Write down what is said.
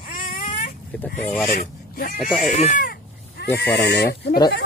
Kita ke warung. Ya. Atau ini. Ya, ke warung ya.